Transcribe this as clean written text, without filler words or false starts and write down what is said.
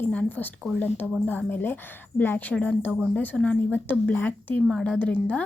ನಾನು first golden ತೊಗೊಂಡು ಆಮೇಲೆ ಬ್ಲ್ಯಾಕ್ ಶೇಡನ್ನು ತೊಗೊಂಡೆ. ಸೊ ನಾನು ಇವತ್ತು ಬ್ಲ್ಯಾಕ್ ಥೀಮ್ ಮಾಡೋದ್ರಿಂದ.